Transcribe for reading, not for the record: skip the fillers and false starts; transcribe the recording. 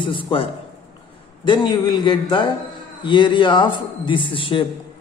Square. Then you will get the area of this shape.